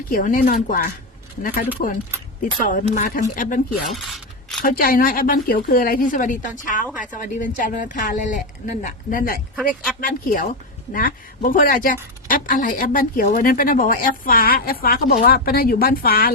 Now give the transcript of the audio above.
เขียวแน่นอนกว่านะคะ ทุกคนติดต่อมาทางแอปบ้านเขียว เข้าใจเนาะแอปบ้านเขียวคืออะไรที่สวัสดีตอนเช้าค่ะ สวัสดีวันจันทร์วันอังคารอะไรแหละนั่นแหละนั่นแหละเขาเรียกแอปบ้านเขียวนะบางคนอาจจะแอปอะไรแอปบ้านเขียววันนั้นป้านาบอกว่าแอปฟ้าแอปฟ้าเขาบอกว่าป้านาอยู่บ้านฟ้า